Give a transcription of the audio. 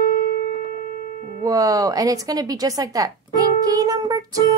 Whoa, and it's going to be just like that. Pinky number 2.